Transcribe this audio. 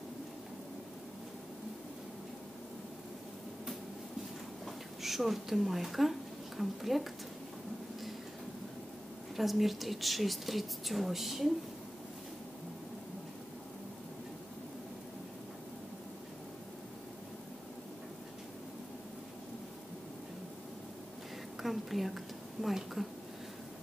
Шорты, майка, комплект. Размер 36-38. Комплект, майка.